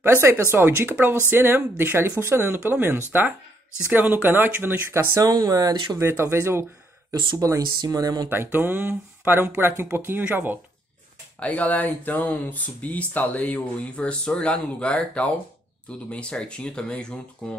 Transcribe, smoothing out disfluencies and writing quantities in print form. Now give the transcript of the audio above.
É isso aí, pessoal. Dica pra você, né? Deixar ele funcionando, pelo menos, tá? Se inscreva no canal, ative a notificação. Deixa eu ver, talvez eu suba lá em cima, né? Montar. Então, paramos por aqui um pouquinho e já volto. Aí, galera, então, subi, instalei o inversor lá no lugar, tal. Tudo bem certinho também, junto com